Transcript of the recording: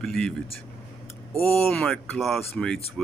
Believe it. All my classmates were